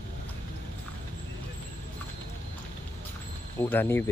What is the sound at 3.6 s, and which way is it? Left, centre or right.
Speech, centre.